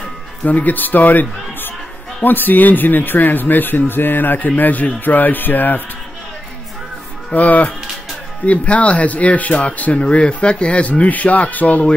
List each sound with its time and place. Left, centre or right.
0.5 s speech: left
7.3 s speech: left